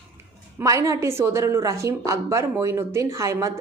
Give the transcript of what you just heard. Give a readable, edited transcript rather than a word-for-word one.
minority సోదరులు రహీం, అక్బర్, మొయినుద్దీన్, హైమద్,